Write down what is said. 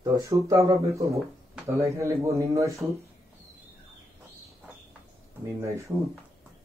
তো সুদটা আমরা বের করবো, তাহলে এখানে লিখবো নির্ণয় সুদ, নির্ণয় সুদ।